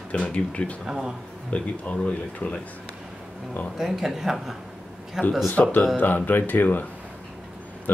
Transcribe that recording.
Cannot give drips. Oh. They give oral electrolytes. Oh. Then can help, huh? Help to stop the dry tail.